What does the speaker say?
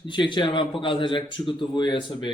Dzisiaj chciałem Wam pokazać, jak przygotowuję sobie